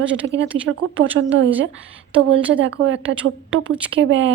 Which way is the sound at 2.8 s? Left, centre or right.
Right.